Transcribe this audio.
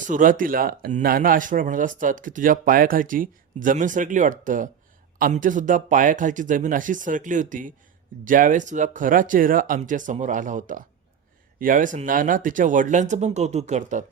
सुरुवातीला नाना ऐश्वर्या म्हणत असतात की तुझ्या पायाखालची जमीन सरकली वाटतं. आमच्यासुद्धा पायाखालची जमीन अशीच सरकली होती ज्यावेळेस तुझा खरा चेहरा आमच्या समोर आला होता. यावेळेस नाना तिच्या वडिलांचं पण कौतुक करतात.